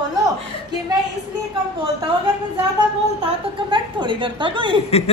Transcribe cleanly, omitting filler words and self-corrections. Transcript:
बोलो कि मैं इसलिए कम बोलता हूँ, अगर मैं ज्यादा बोलता तो कमेंट थोड़ी करता कोई।